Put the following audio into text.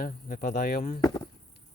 Wypadają.